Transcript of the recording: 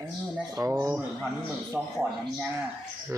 นะ โอ้ เมืองเฮานี่เมืองสองคอนอันนี้นะ